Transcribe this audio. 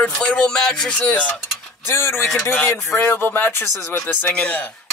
Inflatable mattresses! Dude, we can do the inflatable mattresses with this thing. And